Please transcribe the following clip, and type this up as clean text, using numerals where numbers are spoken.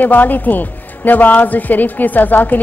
वाली थीं। नवाज शरीफ की सजा के।